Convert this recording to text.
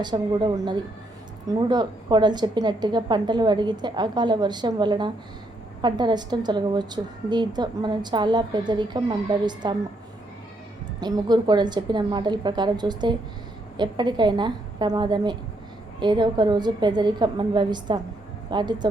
కూడా ఉన్నది. మూడో కోడలు చెప్పినట్టుగా పంటలు అడిగితే అకాల వర్షం వలన పంట నష్టం తొలగవచ్చు. దీంతో మనం చాలా పేదరికం అనుభవిస్తాము. ఈ ముగ్గురు కోడలు చెప్పిన మాటల ప్రకారం చూస్తే ఎప్పటికైనా ప్రమాదమే. ఏదో ఒక రోజు పేదరికం అనుభవిస్తాం. వాటితో.